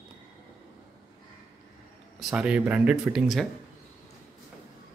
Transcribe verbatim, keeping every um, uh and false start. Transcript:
सारे branded fittings है।